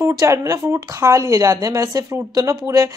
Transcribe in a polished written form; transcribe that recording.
Fruit चाट में ना fruit खा लिए जाते हैं, वैसे फ्रूट तो ना पूरे।